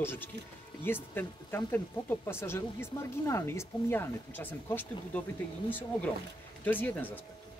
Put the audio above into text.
Gorzyczki, tamten potok pasażerów jest marginalny, jest pomijalny. Tymczasem koszty budowy tej linii są ogromne. To jest jeden z aspektów.